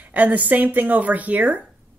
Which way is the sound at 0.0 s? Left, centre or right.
Right.